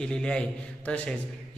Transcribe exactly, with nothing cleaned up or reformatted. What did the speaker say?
केलेली आहे. तसेच.